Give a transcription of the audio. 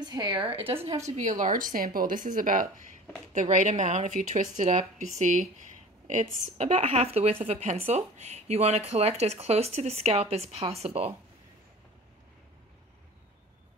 Hair. It doesn't have to be a large sample. This is about the right amount. If you twist it up, you see it's about half the width of a pencil. You want to collect as close to the scalp as possible.